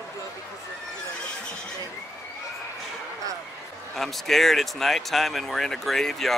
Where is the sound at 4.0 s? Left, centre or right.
Centre.